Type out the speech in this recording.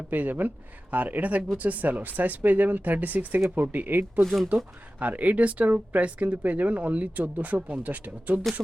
পেয়ে যাবেন। আর এটা থাকবে হচ্ছে স্যালোয়ার, সাইজ পেয়ে যাবেন 36 থেকে 48 পর্যন্ত। আর এই ড্রেসটার প্রাইস কিন্তু পেয়ে যাবেন অনলি 1450 টাকা। 1400।